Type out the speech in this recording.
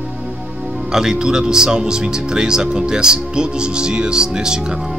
A leitura dos Salmos 23 acontece todos os dias neste canal.